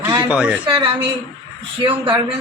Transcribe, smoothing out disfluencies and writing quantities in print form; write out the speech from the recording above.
কি কি পাওয়া যায়? নমস্কার, আমি শিয়ং গার্মেন্টস।